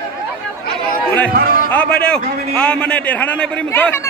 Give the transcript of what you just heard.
माने बायदेव माने देरहानानै बोरै मोनखो?